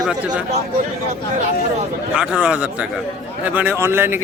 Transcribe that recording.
বাচ্চাটা 18,000 টাকা। মানে অনলাইনে।